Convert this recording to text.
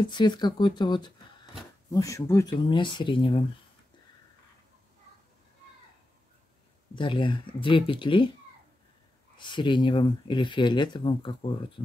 Цвет какой-то вот. В общем, будет он у меня сиреневым. Далее 2 петли сиреневым или фиолетовым, какой вот он.